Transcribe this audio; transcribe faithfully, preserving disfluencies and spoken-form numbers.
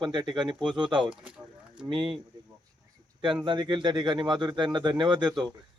पण त्या ठिकाणी पोहोचवत आहोत. मी त्यांना देखील त्या ठिकाणी माधुरी त्यांना धन्यवाद देतो.